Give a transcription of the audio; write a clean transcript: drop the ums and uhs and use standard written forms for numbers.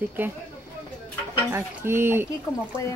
Así que aquí como pueden.